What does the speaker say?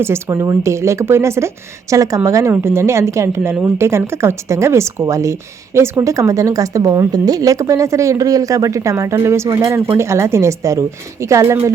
వేసేసుకోండి ఉంటే, లేకపోయినా సరే చాలా కమ్మగానే ఉంటుందండి. అందుకే అంటున్నాను, ఉంటే కనుక ఖచ్చితంగా వేసుకోవాలి. వేసుకుంటే కమ్మదనం కాస్త బాగుంటుంది. లేకపోయినా సరే ఎండు రొయ్యలు కాబట్టి టమాటాలు వేసి వండారనుకోండి అలా తినేస్తారు. ఇక అల్లం